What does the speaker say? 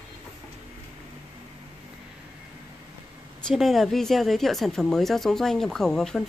Trên đây là video giới thiệu sản phẩm mới do Dũng Doanh nhập khẩu và phân.